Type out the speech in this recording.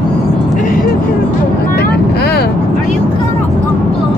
Ah. Are you gonna upload?